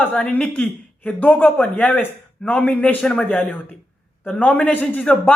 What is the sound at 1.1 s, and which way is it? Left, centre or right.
Speech, left.